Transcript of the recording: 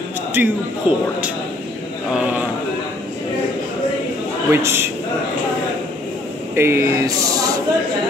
Stew Port, which is